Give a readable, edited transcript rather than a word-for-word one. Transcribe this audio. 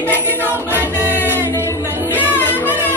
Making no money. Yeah.